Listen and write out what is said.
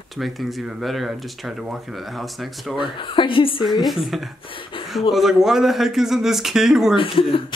To make things even better, I just tried to walk into the house next door. Are you serious? Yeah. I was like, why the heck isn't this key working?